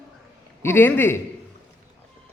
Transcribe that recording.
ఇదేంది?